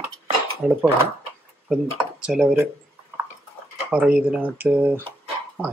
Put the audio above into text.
എളുപ്പമാണ്. ഇപ്പം ചിലവർ പറയും ഇതിനകത്ത്.